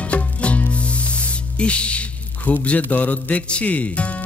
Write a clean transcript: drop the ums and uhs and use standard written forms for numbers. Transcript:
ইস, খুব যে দরদ দেখছি।